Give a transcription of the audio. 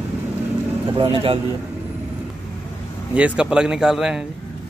कपड़ा निकाल दिया। ये इसका प्लग निकाल रहे हैं जी।